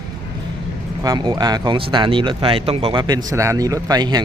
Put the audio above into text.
ความโออาของสถานีรถไฟต้องบอกว่าเป็นสถานีรถไฟแห่ง